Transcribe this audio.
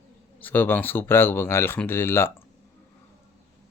So பாருங்க, சூப்பராக இருக்கு பாருங்க. அல்ஹம்துலில்லாஹ்.